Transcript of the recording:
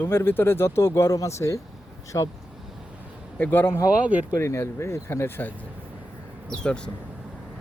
রুমের ভিতরে যত গরম আছে সব এই গরম হাওয়া বের করে নিয়ে আসবে এই ফ্যানের সাহায্যে, বুঝতে পারছেন?